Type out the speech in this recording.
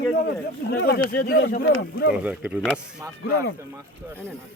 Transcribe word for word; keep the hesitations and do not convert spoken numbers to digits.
বড় একটা রুই মাছ।